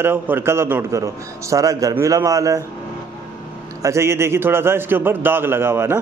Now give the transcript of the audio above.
करो और colour note करो, सारा गर्मी वाला माल है। अच्छा ये देखिए थोड़ा सा इसके ऊपर दाग लगा हुआ है ना।